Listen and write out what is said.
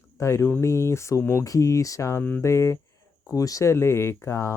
തരുണീ സുമുഖീ ശാന്തേ കുശലേ.